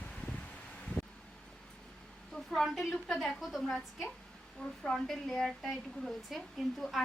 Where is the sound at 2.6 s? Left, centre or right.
Centre.